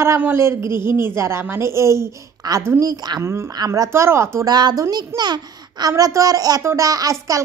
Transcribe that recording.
আমলের গৃহিণী যারা, মানে এই আধুনিক, আমরা তো আর অতটা আধুনিক না, আমরা তো আর এতটা আজকাল।